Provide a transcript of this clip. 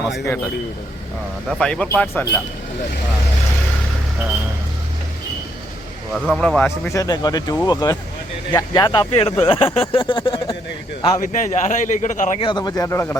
Skirt. ആ, എന്താ fibre parts അല്ല. അത് നമ്മുടെ വാഷിംഗ് മെഷീന്റെ ഒക്കെ ഒരു ട്യൂബൊക്കെ ഞാൻ തപ്പിയെടുത്ത്. ആ, പിന്നെ ഞാനതിലേക്കൂടെ കറങ്ങി വന്നപ്പോൾ ചേട്ടനോടെ.